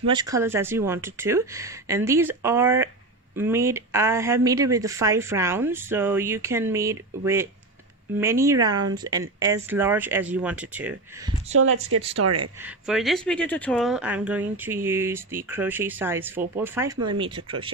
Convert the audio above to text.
Much colors as you wanted to, and these are made, I have made it with the 5 rounds, so you can make with many rounds and as large as you wanted to. So let's get started. For this video tutorial, I'm going to use the crochet size 4.5mm crochet.